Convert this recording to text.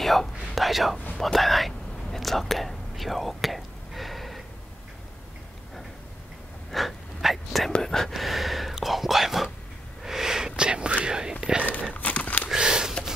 いよ、大丈夫、問題ない。 It's okay. You're okay. はい、全部、今回も全部用意。